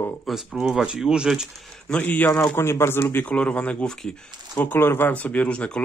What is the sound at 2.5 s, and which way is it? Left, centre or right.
Speech, left.